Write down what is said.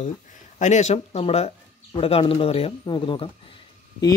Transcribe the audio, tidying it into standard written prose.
അതിനുശേഷം നമ്മുടെ ഇവിടെ കാണുന്നുണ്ടോയെന്ന് അറിയാം, നമുക്ക് നോക്കാം. ഈ